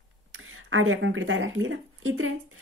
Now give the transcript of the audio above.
área concreta de la realidad. Y tres,